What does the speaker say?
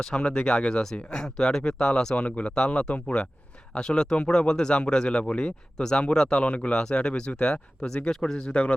সামনের দিকে আগে যাচ্ছি। তো এটা ফির তাল আছে অনেকগুলো, তাল না তম্পুরা, আসলে তম্পুরা বলতে জাম্বুরা জেলা বলি। তো জাম্বুরা তাল অনেকগুলো আছে। এটা জুতা, তো জিজ্ঞেস করছি জুতাগুলো।